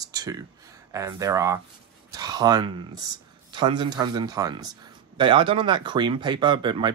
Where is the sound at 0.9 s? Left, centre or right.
Centre.